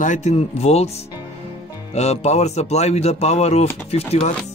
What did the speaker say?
19 volts power supply with a power of 50 watts.